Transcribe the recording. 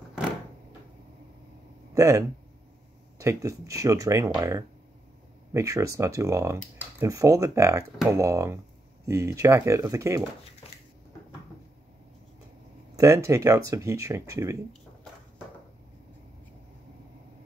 Then take the shield drain wire, make sure it's not too long, and fold it back along the jacket of the cable. Then take out some heat shrink tubing.